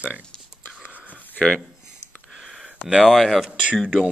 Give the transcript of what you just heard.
Thing. Okay. Now I have two